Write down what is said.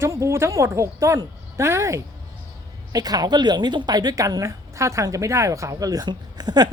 ชมพูทั้งหมด6ต้นได้ ไอ้ขาวกับเหลืองนี่ต้องไปด้วยกันนะถ้าทางจะไม่ได้ว่าขาวกับเหลือง